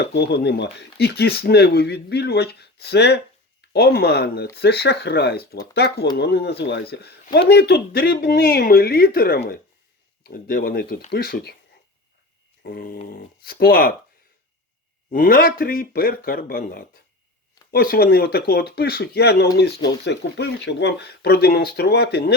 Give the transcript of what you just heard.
Такого нема. І кисневий відбілювач — це омана, це шахрайство. Так воно не називається. Вони тут дрібними літерами, де вони тут пишуть, склад: натрій перкарбонат. Ось вони отако от пишуть. Я навмисно це купив, щоб вам продемонструвати.